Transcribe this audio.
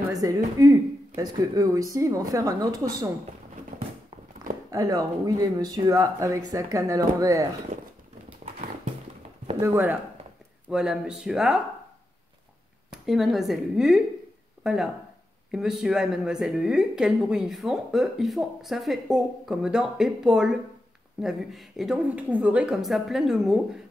Mademoiselle U, parce que eux aussi vont faire un autre son. Alors, où il est Monsieur A avec sa canne à l'envers? Le voilà. Voilà Monsieur A et Mademoiselle U. Voilà. Et Monsieur A et Mademoiselle U, quel bruit ils font? Eux, ils font, ça fait O, comme dans épaule. On a vu. Et donc, vous trouverez comme ça plein de mots.